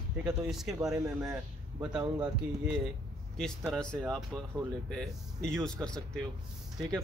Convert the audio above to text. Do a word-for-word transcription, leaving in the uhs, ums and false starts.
ठीक है। तो इसके बारे में मैं बताऊंगा कि ये किस तरह से आप होली पे यूज़ कर सकते हो, ठीक है।